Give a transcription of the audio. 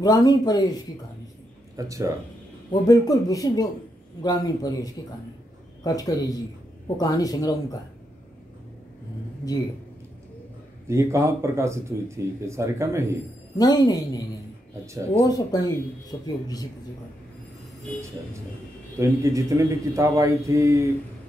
ग्रामीण परिवेश की कहानी थी। अच्छा। वो बिल्कुल विशुद्ध ग्रामीण परिवेश की कहानी, कटकरे जी, वो कहानी संग्रह उनका है जी। ये कहाँ प्रकाशित हुई थी? सारिका में ही? नहीं नहीं नहीं नहीं। अच्छा। वो सब कहीं छपी होगी किसी पत्रिका। अच्छा अच्छा। तो इनकी जितने भी किताब आई थी।